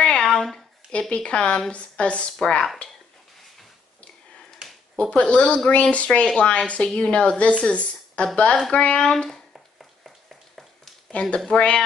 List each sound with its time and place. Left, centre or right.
0.0 s a sound: centre
1.1 s a woman's voice: left
4.9 s a woman's voice: left
9.1 s speech: centre
9.5 s finger snapping: centre
11.1 s a woman's voice: left